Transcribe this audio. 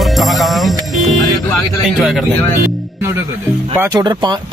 और कहाँ कहाँ हम एंजॉय करते हैं। 5 ऑर्डर।